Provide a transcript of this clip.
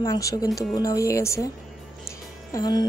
মাংস কিন্তু বোনা হয়ে গেছে। এখন।